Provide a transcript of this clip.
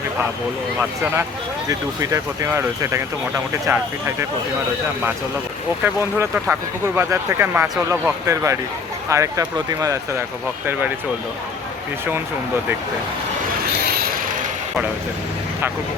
ভাবছো না যে 2 ফিটের প্রতিমা রয়েছে, এটা কিন্তু মোটামুটি 4 ফিট হাইটের প্রতিমা রয়েছে। আর মা চললো। ওকে বন্ধুরা, তো ঠাকুরপুকুর বাজার থেকে মা চললো ভক্তের বাড়ি, আরেকটা প্রতিমা যাচ্ছে, দেখো ভক্তের বাড়ি চললো, ভীষণ সুন্দর দেখতে করা হয়েছে। ঠাকুরপুকুর।